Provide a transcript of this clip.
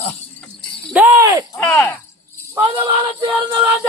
டேய், மதுபானத்தை அருந்த வேண்டாம்.